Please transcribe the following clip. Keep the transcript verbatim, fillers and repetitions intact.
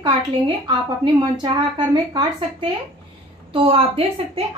काट लेंगे। आप अपने मनचाहा आकार में काट सकते हैं। तो आप देख सकते हैं।